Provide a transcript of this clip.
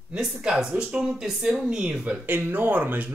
Nesse caso, eu estou no terceiro nível, em normas.